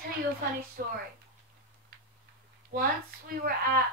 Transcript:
Tell you a funny story. Once we were at